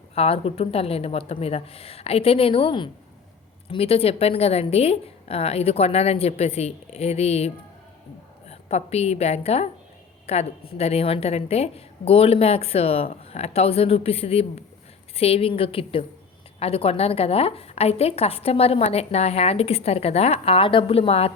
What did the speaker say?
6 కుట్టుంటానులేండి మొత్తం మీద. అయితే నేను మీతో చెప్పాను కదండి, ఇది కొన్నానని చెప్పేసి. ఏది పప్పీ బ్యాంకా కాదు, దాన్ని ఏమంటారంటే గోల్డ్ మ్యాక్స్ 1000 రూపీస్ది సేవింగ్ కిట్ అది కొన్నాను కదా. అయితే కస్టమర్ నా హ్యాండ్కి ఇస్తారు కదా, ఆ డబ్బులు.